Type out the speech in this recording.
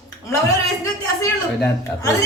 നമ്മളവര് ഒരു വയസ്സിന്റെ വ്യത്യാസമേ ഉള്ളൂ. പിന്നെ അത്.